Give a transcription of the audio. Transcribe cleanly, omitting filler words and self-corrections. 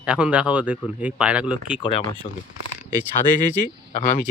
এখন দেখাবো, দেখুন এই পায়রাগুলো কি করে আমার সঙ্গে। এই ছাদে এসেছি এখন আমি।